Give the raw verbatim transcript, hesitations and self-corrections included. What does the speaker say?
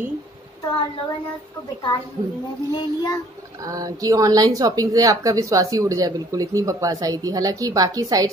तो हम लोगों ने उसको बेकार में भी ले लिया। आ, कि ऑनलाइन शॉपिंग से आपका विश्वास ही उड़ जाए बिल्कुल, इतनी बकवास आई थी। हालांकि बाकी साइट्स।